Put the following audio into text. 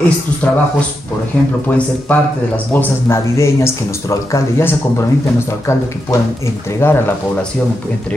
Estos trabajos, por ejemplo, pueden ser parte de las bolsas navideñas que nuestro alcalde, ya se compromete a nuestro alcalde que puedan entregar a la población,